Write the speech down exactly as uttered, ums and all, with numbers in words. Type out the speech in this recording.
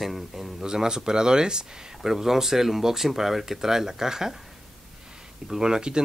En, en los demás operadores. Pero pues vamos a hacer el unboxing para ver qué trae la caja. Y pues bueno, aquí tenemos.